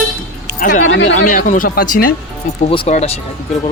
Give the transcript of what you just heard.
আচ্ছা, আমি এখন ওসব পাচ্ছি না, প্রপোজ করাটা শেখাই কি করে।